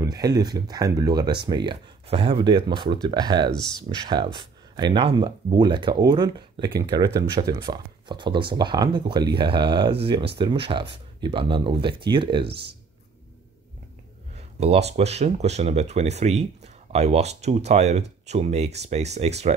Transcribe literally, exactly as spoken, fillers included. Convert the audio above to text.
بنحل في الامتحان باللغة الرسمية، ف have ديت المفروض تبقى has مش have. اي نعم مقبولة ك oral، لكن ك written مش هتنفع، فتفضل صلحها عندك وخليها has يا مستر مش have. يبقى none of the كتير is. The last question, question number twenty-three. I was too tired to make space extra.